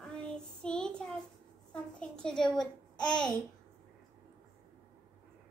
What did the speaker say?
I see it has something to do with A.